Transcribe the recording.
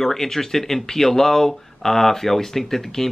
You're interested in PLO, if you always think that the game